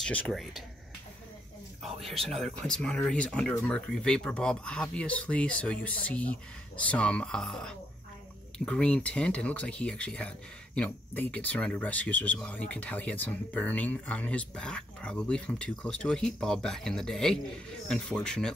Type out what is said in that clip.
Just great. Oh, here's another Quince monitor. He's under a mercury vapor bulb, obviously, so you see some green tint, and it looks like he actually had, you know, they get surrendered rescues as well, and you can tell he had some burning on his back, probably from too close to a heat bulb back in the day, unfortunately.